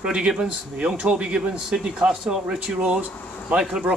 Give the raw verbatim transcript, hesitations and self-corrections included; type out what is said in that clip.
Freddie Gibbons, the young Toby Gibbons, Sidney Costa, Richie Rose, Michael Brooks.